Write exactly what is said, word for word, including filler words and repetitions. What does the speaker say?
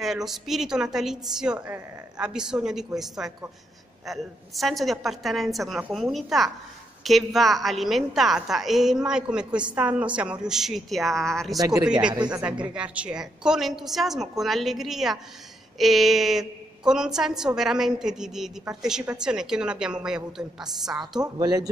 Lo spirito natalizio eh, ha bisogno di questo, ecco, eh, il senso di appartenenza ad una comunità che va alimentata, e mai come quest'anno siamo riusciti a riscoprire, ad, ad aggregarci eh, con entusiasmo, con allegria e con un senso veramente di, di, di partecipazione che non abbiamo mai avuto in passato. Vuole